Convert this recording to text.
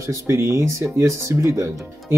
Experiência e acessibilidade.